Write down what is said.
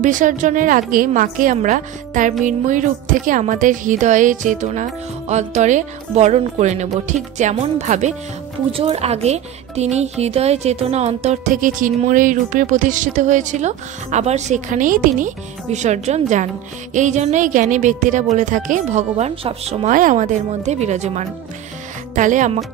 বিসর্জনের আগে মাকে আমরা তার মৃন্ময়ী রূপ থেকে আমাদের হৃদয়ে, চেতনা, অন্তরে বরণ করে নেব। ঠিক যেমনভাবে পুজোর আগে তিনি হৃদয়ে, চেতনা, অন্তর থেকে চিন্ময়ী রূপে প্রতিষ্ঠিত হয়েছিল, আবার সেখানেই তিনি বিসর্জন যান। এই জন্যই জ্ঞানী ব্যক্তিরা বলে থাকে, ভগবান সবসময় আমাদের মধ্যে বিরাজমান। তাহলে।